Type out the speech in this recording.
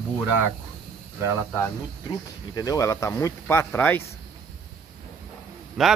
Buraco pra ela tá no truque, entendeu? Ela tá muito pra trás. Na